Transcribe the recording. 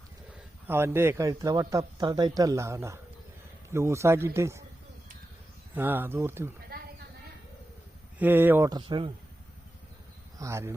അവന്റെ കഴുത്തിലെ വട്ട അത്ര ടൈറ്റല്ല, കണ്ടാ ലൂസാക്കിയിട്ട്. ആ അത് ഓർത്തി. ഏയ് ഓട്ടർഷ ആരും.